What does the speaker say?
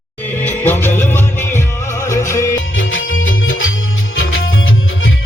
મોગલ માની આરતી.